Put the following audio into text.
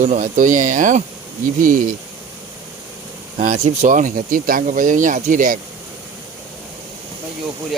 ตัวน้อยตัวใหญ่ เอ้า EP 52 นี่ก็ติดตามกันไปยาวๆ ที่แรก มาอยู่ผู้เดียว